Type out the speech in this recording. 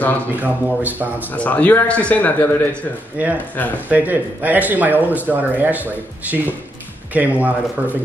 Awesome. Become more responsible. That's awesome. You were actually saying that the other day too. Yeah, they did. Actually, my oldest daughter, Ashley, she came along at a perfect